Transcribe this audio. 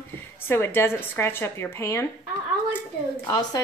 so it doesn't scratch up your pan. I like those. Also,